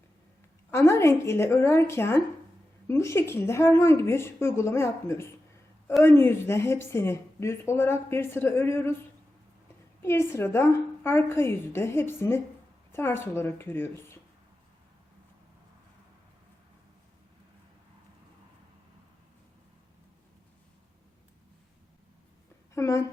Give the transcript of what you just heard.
Ana renk ile örerken bu şekilde herhangi bir uygulama yapmıyoruz. Ön yüzde hepsini düz olarak bir sıra örüyoruz. Bir sırada arka yüzde hepsini ters olarak örüyoruz. Hemen.